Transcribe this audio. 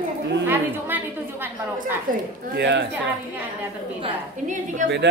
Hari Jumat itu Jumat Barokah. Ya, jadi setiap harinya ada berbeda. Ini berbeda.